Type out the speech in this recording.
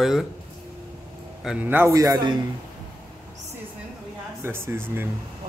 Oil. And now we adding seasoning. We have the seasoning.